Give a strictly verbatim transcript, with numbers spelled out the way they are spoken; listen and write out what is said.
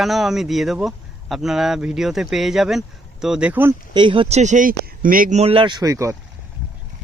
ঠিকানাও আমি দিয়ে দেবো, আপনারা ভিডিওতে পেয়ে যাবেন। তো দেখুন, এই হচ্ছে সেই মেঘমল্লার সৈকত।